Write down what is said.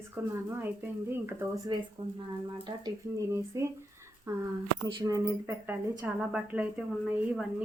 వేసుకున్నాను, అయిపోయింది. ఇంకా దోశ వేసుకుంటున్నాను అనమాట. టిఫిన్ తినేసి మిషన్ అనేది పెట్టాలి. చాలా బట్టలు అయితే ఉన్నాయి, ఇవన్నీ.